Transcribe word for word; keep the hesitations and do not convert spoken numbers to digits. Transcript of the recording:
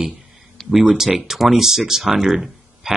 We would take twenty-six hundred.